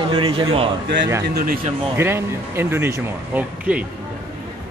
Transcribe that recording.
Indonesian Mall. Grand Indonesian Mall. Grand Indonesian Mall. Oké.